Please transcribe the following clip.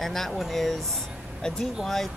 And that one is a DY.